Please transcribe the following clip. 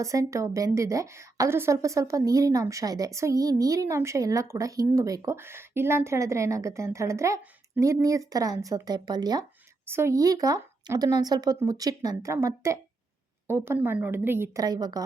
Percent ಬೆಂದಿದೆ, ಆದರೂ ಸ್ವಲ್ಪ ಸ್ವಲ್ಪ ನೀರಿನ ಅಂಶ ಇದೆ. ಸೊ ಈ ನೀರಿನ ಅಂಶ ಎಲ್ಲ ಕೂಡ ಹಿಂಗಬೇಕು. ಇಲ್ಲ ಅಂತ ಹೇಳಿದ್ರೆ ಏನಾಗುತ್ತೆ ಅಂತ ಹೇಳಿದ್ರೆ ನೀರು ನೀರು ಥರ ಅನಿಸುತ್ತೆ ಪಲ್ಯ. ಸೊ ಈಗ ಅದನ್ನು ಒಂದು ಸ್ವಲ್ಪ ಹೊತ್ತು ಮುಚ್ಚಿಟ್ಟ ನಂತರ ಮತ್ತೆ ಓಪನ್ ಮಾಡಿ ನೋಡಿದರೆ ಈ ಥರ ಇವಾಗ.